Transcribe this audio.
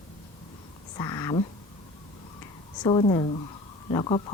3 โซ่1แล้วก็